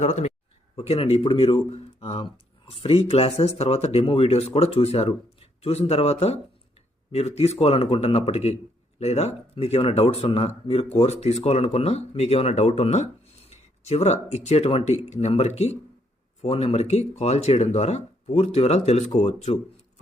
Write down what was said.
తర్వాత ఓకేనండి, ఇప్పుడు మీరు ఫ్రీ క్లాసెస్ తర్వాత డెమో వీడియోస్ కూడా చూశారు. చూసిన తర్వాత మీరు తీసుకోవాలనుకుంటున్నప్పటికీ లేదా మీకు ఏమైనా డౌట్స్ ఉన్నా, మీరు కోర్స్ తీసుకోవాలనుకున్నా, మీకు ఏమైనా డౌట్ ఉన్నా చివర ఇచ్చేటువంటి నెంబర్కి, ఫోన్ నెంబర్కి కాల్ చేయడం ద్వారా పూర్తి వివరాలు తెలుసుకోవచ్చు.